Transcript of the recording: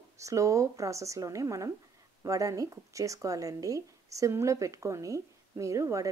Slow ప్రాసెస్లోనే మనం వడని cook చేసుకోవాలండి. సిమ్లో పెట్టుకొని మీరు వడ.